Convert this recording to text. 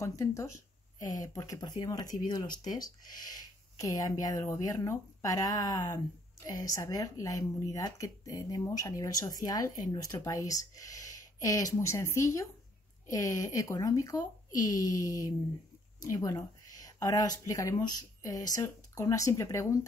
Contentos porque por fin hemos recibido los test que ha enviado el gobierno para saber la inmunidad que tenemos a nivel social en nuestro país. Es muy sencillo, económico y bueno, ahora os explicaremos con una simple pregunta.